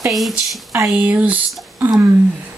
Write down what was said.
Page I used.